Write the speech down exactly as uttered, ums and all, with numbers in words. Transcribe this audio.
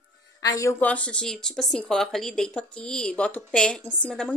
Aí eu gosto de, tipo assim, coloco ali, deito aqui, boto o pé em cima da